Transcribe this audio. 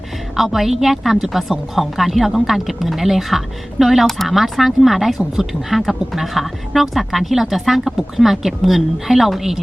เอาไว้แยกตามจุดประสงค์ของการที่เราต้องการเก็บเงินได้เลยค่ะ โดยเราสามารถสร้างขึ้นมาได้สูงสุดถึง 5 กระปุกนะคะ นอกจากการที่เราจะสร้างกระปุกขึ้นมาเก็บเงินให้เราเอง